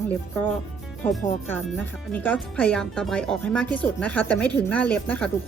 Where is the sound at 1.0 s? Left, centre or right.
Centre.